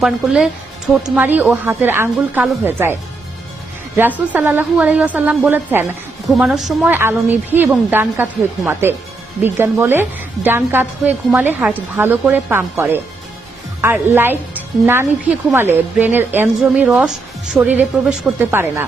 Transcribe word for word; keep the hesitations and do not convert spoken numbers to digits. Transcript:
পান করলে ঠোঁট মাড়ি ও হাতের আঙ্গুল কালো হয়ে যায়। রাসূল সাল্লাল্লাহু আলাইহি ওয়াসাল্লাম বলেছেন, ঘুমানোর সময় আলো নিভিয়ে এবং ডান কাত হয়ে ঘুমাতে। বিজ্ঞান বলে, ডান কাত হয়ে ঘুমালে হার্ট ভালো করে পাম্প করে, আর লাইট না নিভিয়ে ঘুমালে ব্রেনের এনজাইমই রস শরীরে প্রবেশ করতে পারে না।